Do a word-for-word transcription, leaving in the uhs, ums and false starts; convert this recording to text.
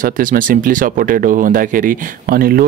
त्यसमा simply supported हुँदाखेरि अनि लो।